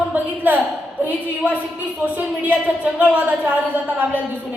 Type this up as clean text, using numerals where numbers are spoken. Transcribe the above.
बघितलं तर ही जी युवा शक्ती सोशल मीडियाच्या चंगळवादाच्या आहारी जाताना आपल्याला दिसून.